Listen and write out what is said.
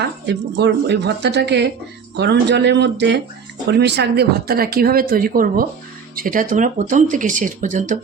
এই ভর্তাটাকে গরম জলের মধ্যে কলমি শাক দিয়ে ভর্তাটা কীভাবে তৈরি করব সেটা তোমরা প্রথম থেকে শেষ পর্যন্ত।